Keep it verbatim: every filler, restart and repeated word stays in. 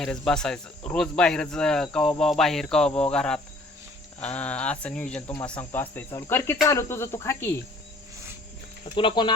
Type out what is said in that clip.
बाहेरच बसायचं रोज बाहेरच, अं, कवा बावा बाहेर, कवा बावा घरात, अं, असं नियोजन तुम्हाला सांगतो असतंय चालू. कर की चालू तुझं तू, खा की. तुला कोण.